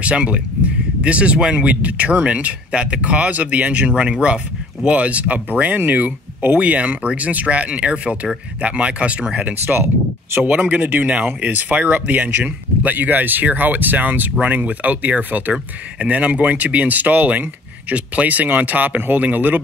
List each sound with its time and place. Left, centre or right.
0.0 s speech: right
9.4 s speech: right